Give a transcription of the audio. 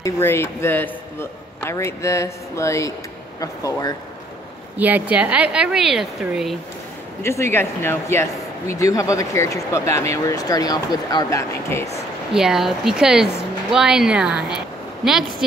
I rate this like a 4. Yeah, I rate it a 3. And just so you guys know, yes, we do have other characters but Batman. We're just starting off with our Batman case. Yeah, because why not? Next.